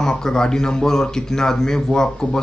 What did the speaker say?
आपका गाड़ी नंबर और कितने आदमी है वो आपको बस।